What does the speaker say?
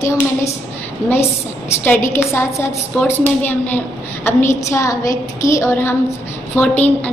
मैं स्टडी के साथ साथ स्पोर्ट्स में भी हमने अपनी इच्छा व्यक्त की और हम 14।